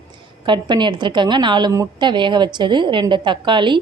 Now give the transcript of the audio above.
Cut பண்ணி எடுத்துருக்கேங்க. 4 முட்டை வேக வச்சது, 2 தக்காளி.